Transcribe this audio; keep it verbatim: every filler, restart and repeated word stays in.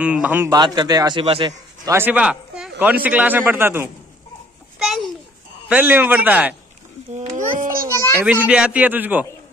हम बात करते हैं आसिफा से। तो आसिफा, कौन सी क्लास में पढ़ता तू? पहली। पहली में पढ़ता है। एबीसीडी आती है तुझको?